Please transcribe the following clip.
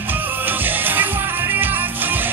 Intwari yacu.